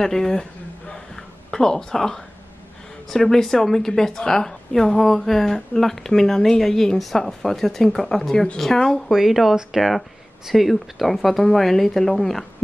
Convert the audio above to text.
Är det ju klart här. Så det blir så mycket bättre. Jag har lagt mina nya jeans här för att jag tänker att jag kanske idag ska sy upp dem för att de var ju lite långa.